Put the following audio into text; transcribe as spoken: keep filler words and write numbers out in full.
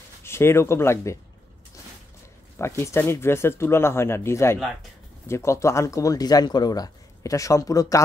সেই রকম লাগবে। পাকিস্তানি ড্রেসের তুলনা হয় না, ডিজাইন যে কত আনকমন ডিজাইন করে ওরা। এটা সম্পূর্ণ।